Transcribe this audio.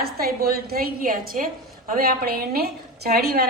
Pasta બોલ થઈ ગયા છે. હવે આપણે એને જાળીવાળા.